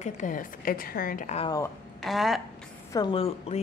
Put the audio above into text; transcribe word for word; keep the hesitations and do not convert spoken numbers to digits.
Look at this. It turned out absolutely